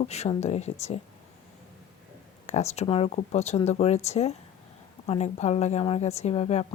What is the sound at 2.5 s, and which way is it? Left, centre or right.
A woman's voice, left.